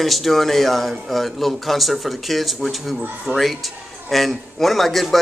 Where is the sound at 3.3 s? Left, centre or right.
Right.